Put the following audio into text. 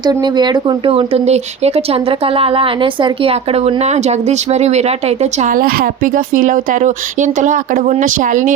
వేడుకుంటూ ఉంటుంది. ఇక చంద్రకళ అలా అనేసరికి అక్కడ ఉన్న జగదీశ్వరి, విరాట్ అయితే చాలా హ్యాపీగా ఫీల్ అవుతారు. ఇంతలో అక్కడ ఉన్న శాలిని.